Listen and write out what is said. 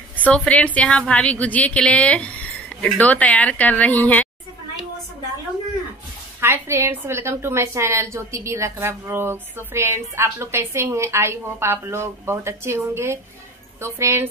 So friends, यहाँ भाभी गुजिए के लिए डो तैयार कर रही हैं। Hi friends, welcome to my channel Jyoti B Lakra vlogs. So friends, आप लोग कैसे हैं? I hope आप लोग बहुत अच्छे होंगे। तो फ्रेंड्स,